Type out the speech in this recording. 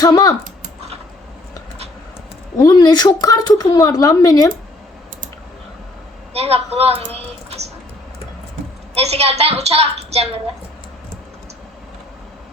Tamam. Oğlum ne çok kar topum var lan benim. Neyse buranın. Neyse gel, ben uçarak gideceğim eve.